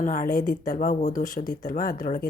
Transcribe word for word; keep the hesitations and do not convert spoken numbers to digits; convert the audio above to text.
ಹಳೇದಿತ್ತಲ್ವ, ಹೋದ ವರ್ಷದಿತ್ತಲ್ವ, ಅದರೊಳಗೆ.